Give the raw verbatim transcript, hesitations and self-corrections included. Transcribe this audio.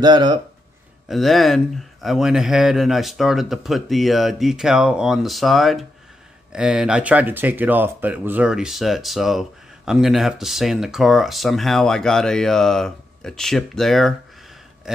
That up. And then I went ahead and I started to put the uh, decal on the side, and I tried to take it off, but it was already set. So I'm gonna have to sand the car. Somehow I got a, uh, a chip there.